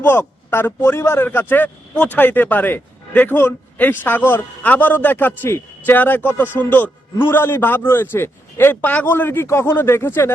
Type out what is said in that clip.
যুবক তার পরিবারের কাছে পৌঁছাইতে পারে। দেখুন এই সাগর, আবারও দেখাচ্ছি, চেহারায় কত সুন্দর নুরালি ভাব রয়েছে। এই পাগলের কি কখনো দেখেছেন?